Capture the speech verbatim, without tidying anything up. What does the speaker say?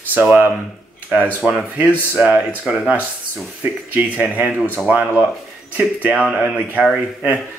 So um, uh, it's one of his. Uh, it's got a nice sort of thick G ten handle. It's a liner lock. Tip down, only carry. Eh.